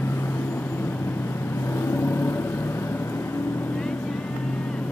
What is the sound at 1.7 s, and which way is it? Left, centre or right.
Vehicle, left.